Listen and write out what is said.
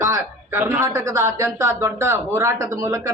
ಕರ್ನಾಟಕದಾದ್ಯಂತ ದೊಡ್ಡ ಹೋರಾಟದ ಮೂಲಕ.